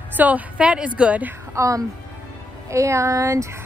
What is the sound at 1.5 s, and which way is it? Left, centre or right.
Speech, right.